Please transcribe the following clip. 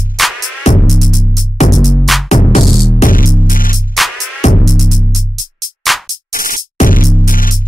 (no speech)